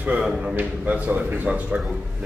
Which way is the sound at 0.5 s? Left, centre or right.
Right.